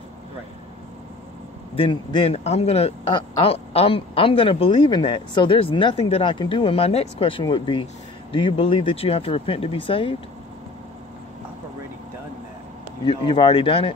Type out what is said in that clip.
Right. Then I'm gonna believe in that. So there's nothing that I can do. And my next question would be, do you believe that you have to repent to be saved? I've already done that. You've already done it?